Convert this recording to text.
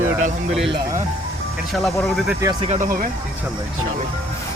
আলহামদুলিল্লাহ। ইনশাআল্লাহ পরবর্তীতে টিআরসি কার্ডও হবে। ইনশাআল্লাহ, ইনশাআল্লাহ।